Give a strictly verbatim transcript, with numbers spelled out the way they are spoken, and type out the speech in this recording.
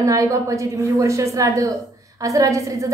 आई बापाची ती म्हणजे वर्ष श्राद्ध असं राजश्रीचं.